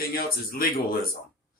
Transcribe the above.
Everything else is legalism.